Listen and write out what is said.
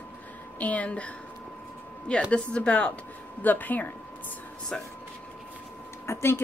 And yeah, this is about the parents. So I think